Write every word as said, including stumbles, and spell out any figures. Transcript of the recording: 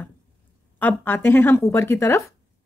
अब आते हैं हम ऊपर की तरफ।